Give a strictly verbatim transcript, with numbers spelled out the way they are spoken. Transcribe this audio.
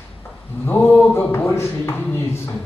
Много больше единицы.